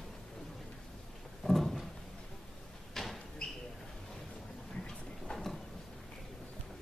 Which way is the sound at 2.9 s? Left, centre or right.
Centre.